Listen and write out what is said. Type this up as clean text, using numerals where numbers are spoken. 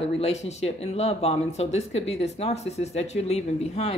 The relationship and love bombing. So this could be this narcissist that you're leaving behind.